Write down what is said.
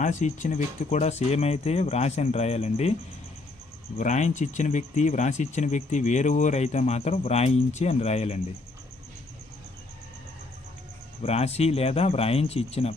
వ్రాసి ఇచ్చిన వ్యక్తి కూడా సేమ్ అయితే వ్రాసి అని రాయాలండి. వ్రాయించి ఇచ్చిన వ్యక్తి, వ్రాసి ఇచ్చిన వ్యక్తి వేరు ఊరు అయితే మాత్రం వ్రాయించి అని రాయాలండి. వ్రాసి లేదా వ్రాయించి ఇచ్చిన.